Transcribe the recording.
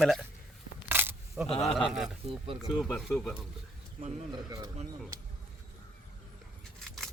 Super super super.